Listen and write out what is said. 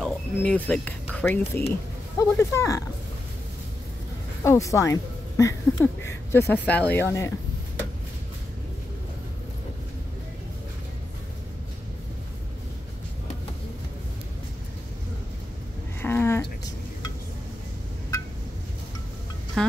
Music crazy. Oh, what is that? Oh, slime. Just has Sally on it. Hat. Huh?